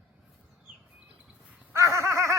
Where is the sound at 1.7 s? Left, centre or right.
Right.